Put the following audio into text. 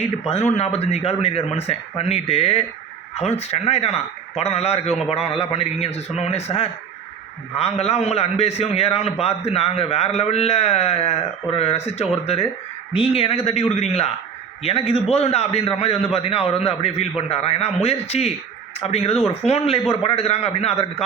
Night 11:45 கால் பண்ணியிருக்காரு மனுஷன். பண்ணிவிட்டு அவன் ஸ்டன் ஆகிட்டானா, படம் நல்லா இருக்குது, உங்கள் படம் நல்லா பண்ணியிருக்கீங்கன்னு சொல்லி சொன்ன உடனே, சார் நாங்கள்லாம் உங்களை அன்பே சிவம் ஹேராம்னு பார்த்து நாங்கள் வேறு லெவலில் ஒரு ரசித்த ஒருத்தர், நீங்கள் எனக்கு தட்டி கொடுக்குறீங்களா, எனக்கு இது போதும்டா அப்படின்ற மாதிரி வந்து பார்த்தீங்கன்னா அவர் வந்து அப்படியே ஃபீல் பண்ணிட்டாராம். ஏன்னா முயற்சி அப்படிங்கிறது ஒரு ஃபோனில் இப்போ ஒரு படம் எடுக்கிறாங்க அப்படின்னா அதற்கு.